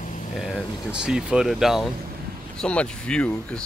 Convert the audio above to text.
And you can see further down, so much view because